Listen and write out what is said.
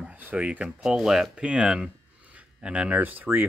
So you can pull that pin, and then there's three